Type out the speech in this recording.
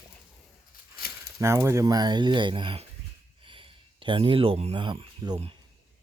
น้ำก็จะมาเรื่อยๆนะครับ แถวนี้หล่มนะครับหล่ม